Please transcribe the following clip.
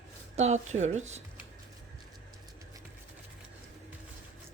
Dağıtıyoruz.